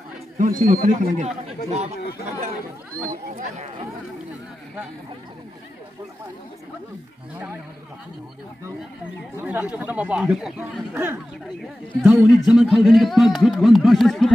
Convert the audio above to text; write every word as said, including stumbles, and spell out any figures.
Don sing lottery kalangen. Dauni zaman kalganigipa group one versus group.